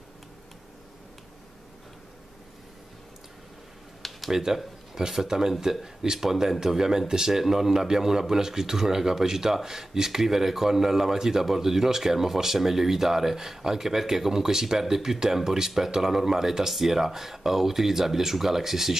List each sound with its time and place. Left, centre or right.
4.3 s a man's voice: centre